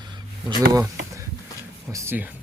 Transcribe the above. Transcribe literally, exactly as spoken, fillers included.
Можливо, ось ці.